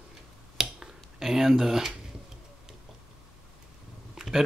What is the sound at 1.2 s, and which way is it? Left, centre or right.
Speech, centre.